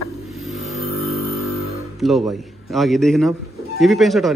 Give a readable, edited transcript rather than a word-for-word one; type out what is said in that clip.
लो भाई आगे देखना अब, ये भी 65 आ।